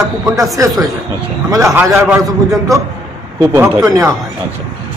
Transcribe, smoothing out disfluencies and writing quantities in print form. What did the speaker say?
কুপনটা শেষ হয়ে যায়। আমাদের 1000-1200 পর্যন্ত কুপন ভক্ত নেওয়া হয়। আচ্ছা।